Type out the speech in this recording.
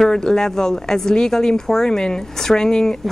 Third level as legal empowerment, strengthening.